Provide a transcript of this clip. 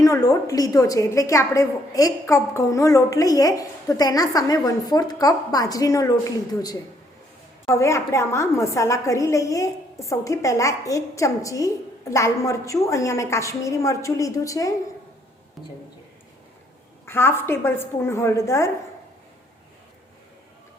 લોટ લીધો છે, એટલે કે આપણે 1 કપ ઘઉંનો લોટ લઈએ તો તેના સામે 1/4 કપ બાજરીનો લોટ લીધો છે. હવે આપણે આમાં મસાલા કરી લઈએ. સૌથી પહેલાં 1 ચમચી લાલ મરચું, અહીંયા મેં કાશ્મીરી મરચું લીધું છે. Half table spoon હળદર.